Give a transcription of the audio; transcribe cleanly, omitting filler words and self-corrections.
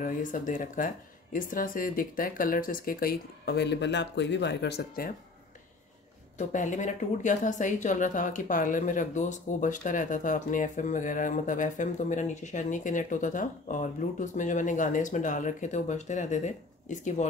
ये सब दे रखा है। इस तरह से दिखता है। कलर्स इसके कई अवेलेबल है, आप कोई भी बाय कर सकते हैं। तो पहले मेरा टूट गया था, सही चल रहा था कि पार्लर में रख दो उसको, बजता रहता था अपने एफएम वगैरह, मतलब एफएम तो मेरा नीचे शायद नहीं कनेक्ट होता था, और ब्लूटूथ में जो मैंने गाने इसमें डाल रखे थे वो बजते रहते थे। इसकी।